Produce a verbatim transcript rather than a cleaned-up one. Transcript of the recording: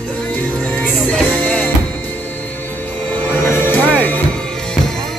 Hey.